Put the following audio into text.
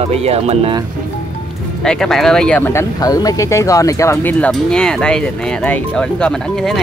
Bây giờ mình đây các bạn ơi, bây giờ mình đánh thử mấy cái trái gôn này cho bạn Pin lụm nha. Đây nè, đây đồ đánh gôn mình đánh như thế này.